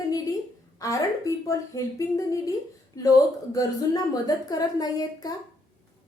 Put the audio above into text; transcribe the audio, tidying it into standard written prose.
Needy? Aren't people helping the needy? लोक गरजूंना मदत करत नाहीयेत का?